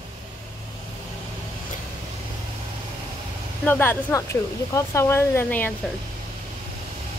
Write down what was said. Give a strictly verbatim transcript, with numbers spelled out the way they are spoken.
No, that is not true. You called someone and then they answered.